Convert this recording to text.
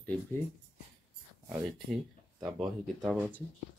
TV, ଆଉ ଏଠି ତା ବହି କିତାବ ଅଛି।